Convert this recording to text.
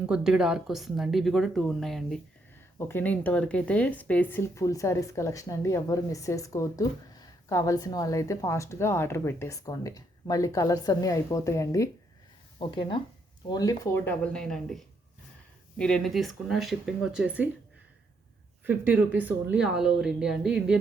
కొద్దిగా డార్క్ వస్తుందండి. ఇవి కూడా టూ ఉన్నాయండి. ఓకేనా? ఇంతవరకు అయితే space silk full saris collection అండి. ఎవరు మిస్ చేసుకోవద్దు. కావాల్సిన వాళ్ళైతే ఫాస్ట్గా ఆర్డర్ పెట్టేసుకోండి. మళ్ళీ కలర్స్ అన్నీ అయిపోతాయండి. ఓకేనా? ఓన్లీ 499 అండి. మీరు ఎన్ని తీసుకున్నా షిప్పింగ్ వచ్చేసి ₹50 only, all over India అండి. ఇండియన్.